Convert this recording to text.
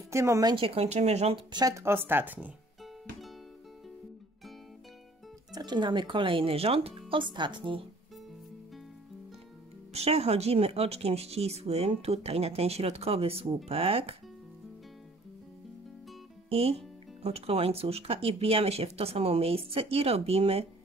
W tym momencie kończymy rząd przedostatni. Zaczynamy kolejny rząd, ostatni. Przechodzimy oczkiem ścisłym tutaj na ten środkowy słupek i oczko łańcuszka i wbijamy się w to samo miejsce i robimy